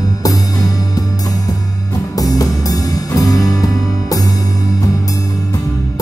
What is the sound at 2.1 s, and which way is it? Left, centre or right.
Music, left.